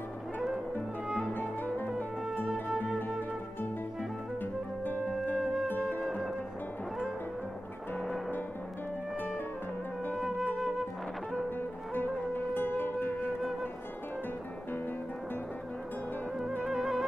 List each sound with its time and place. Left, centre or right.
1.0 s music: centre
1.3 s music: left
5.7 s music: left
10.1 s music: centre
11.9 s music: left
16.6 s music: centre